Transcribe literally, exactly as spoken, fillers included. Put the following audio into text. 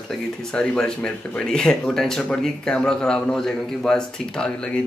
लगी थी, सारी बारिश मेरे पे पड़ी है। वो टेंशन पड़ गई कि कैमरा ख़राब ना हो जाए, क्योंकि बारिश ठीक ठाक लगी।